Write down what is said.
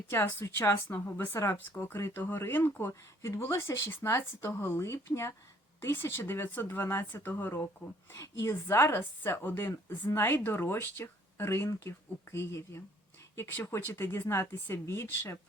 Сучасного Бессарабського критого ринку відбулося 16 липня 1912 року. І зараз це один з найдорожчих ринків у Києві. Якщо хочете дізнатися більше